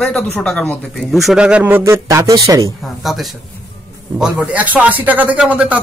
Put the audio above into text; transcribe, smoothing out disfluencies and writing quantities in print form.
এটা 200 টাকার মধ্যে পেয়ে 200 টাকার মধ্যে তাঁতের শাড়ি। হ্যাঁ, তাঁতের শাড়ি অল বডি 180 টাকা থেকে আমাদের।